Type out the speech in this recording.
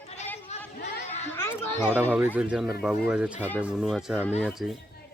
হাওড়া ভাবেই চলছে। আমাদের বাবু আছে ছাদে, মনু আছে, আমি আছি।